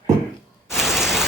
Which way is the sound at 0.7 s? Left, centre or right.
Centre.